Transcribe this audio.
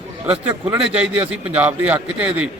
رستے کھلنے چاہیدے، اسیں پنجاب دے حق چ ایہدے۔